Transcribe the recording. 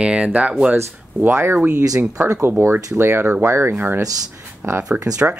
And that was, why are we using particleboard to lay out our wiring harness for construction?